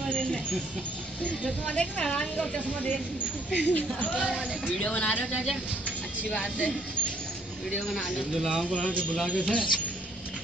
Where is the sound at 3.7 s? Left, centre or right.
Left.